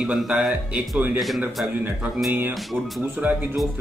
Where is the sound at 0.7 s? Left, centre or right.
Centre.